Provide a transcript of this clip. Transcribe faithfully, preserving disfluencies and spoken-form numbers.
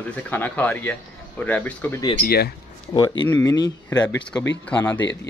जैसे खाना खा रही है और रैबिट्स को भी दे दिया है और इन मिनी रैबिट्स को भी खाना दे दिया।